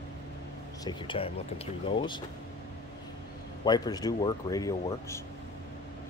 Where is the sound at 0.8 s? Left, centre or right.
Centre.